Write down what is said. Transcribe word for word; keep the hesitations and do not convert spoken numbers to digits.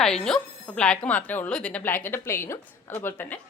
കഴിഞ്ഞു. അപ്പോൾ ബ്ലാക്ക് മാത്രമേ ഉള്ളൂ. ഇതിന്റെ ബ്ലാക്കിന്റെ പ്ലെയിനും അതുപോലെ തന്നെ.